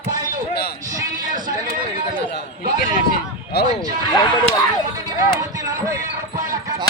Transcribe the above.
రూపాయలు senior surveyor గారు. మొదటి బహుమతి 40,000 రూపాయల.